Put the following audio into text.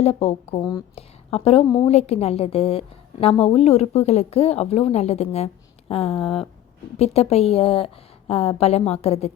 போக்கும். அப்புறம் மூளைக்கு நல்லது. நம்ம உள் உறுப்புகளுக்கு அவ்வளோ நல்லதுங்க. பித்தப்பையை பலமாக்குறதுக்கு.